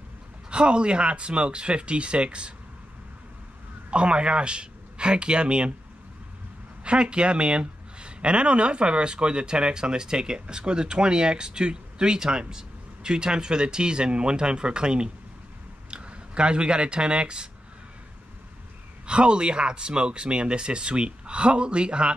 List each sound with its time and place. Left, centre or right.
0.5 s speech: right
3.9 s speech: right
6.8 s speech: right
19.0 s speech: right